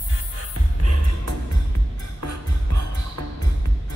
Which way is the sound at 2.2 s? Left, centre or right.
Right.